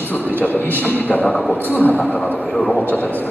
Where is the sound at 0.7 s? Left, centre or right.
Left.